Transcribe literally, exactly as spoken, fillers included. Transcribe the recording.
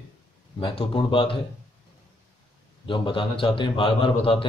महत्वपूर्ण बात है जो हम बताना चाहते हैं, बार बार बताते हैं।